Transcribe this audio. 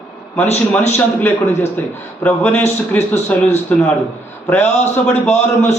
మనిషిని మనశ్శాంతికి లేకుండా చేస్తాయి. ప్రభువైన క్రీస్తు సెలవిస్తున్నాడు, ప్రయాసపడి భారం.